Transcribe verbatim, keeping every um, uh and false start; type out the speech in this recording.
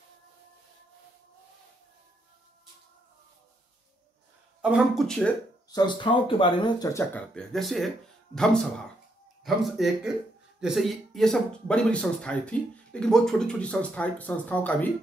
अब हम कुछ संस्थाओं के बारे में चर्चा करते हैं, जैसे धर्म सभा। धर्म एक, जैसे ये, ये सब बड़ी बड़ी संस्थाएं थी, लेकिन बहुत छोटी छोटी संस्थाएं संस्थाओं का भी।